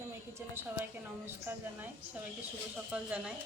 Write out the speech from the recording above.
কিচেনে সবাইকে নমস্কার জানাই, সবাইকে শুভ সকাল জানাই।